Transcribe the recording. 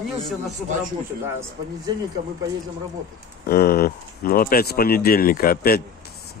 Насчет работы, да, с понедельника мы поедем работать. Ну опять с понедельника, опять.